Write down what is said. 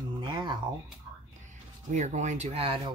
Now we are going to add a